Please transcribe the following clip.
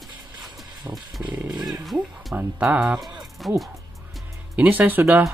Oke, mantap. Ini saya sudah